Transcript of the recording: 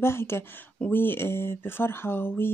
ببهجة وبفرحة.